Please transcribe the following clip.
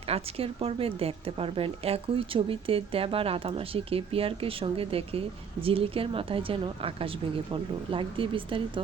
আজকের পর্বে দেখতে পারবেন একই ছবিতে দেবা রাধামাসিকে পিয়ারকের সঙ্গে দেখে ঝিলিকের মাথায় যেন আকাশ ভেঙে পড়ল। লাইক দিয়ে বিস্তারিত।